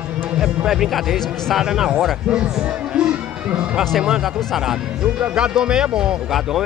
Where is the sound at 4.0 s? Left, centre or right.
Centre.